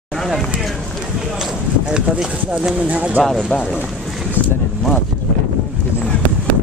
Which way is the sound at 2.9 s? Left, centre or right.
Right.